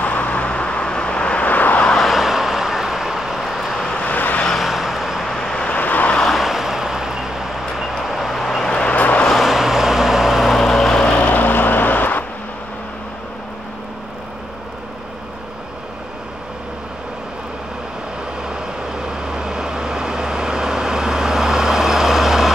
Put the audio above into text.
(no speech)